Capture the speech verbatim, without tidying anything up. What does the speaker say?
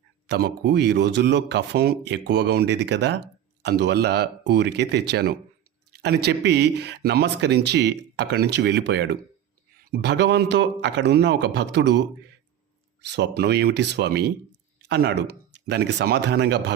తమకు ఈ రోజుల్లో కఫం ఎక్కువగా ఉండేది కదా, అందువల్ల ఊరికే తెచ్చాను అని చెప్పి నమస్కరించి అక్కడి నుంచి వెళ్ళిపోయాడు. భగవాన్తో అక్కడున్న ఒక భక్తుడు, స్వప్నం ఏమిటి స్వామి అన్నాడు. దానికి సమాధానంగా.